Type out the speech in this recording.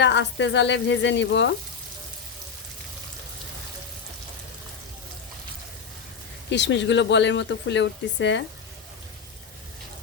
আস্তে জালে ভেজে নিব। কিশমিশগুলো বলের মতো ফুলে উঠতেছে।